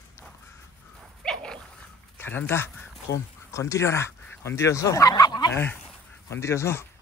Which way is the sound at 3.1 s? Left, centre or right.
Left.